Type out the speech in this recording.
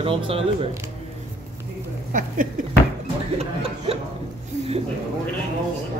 Homestar Liver.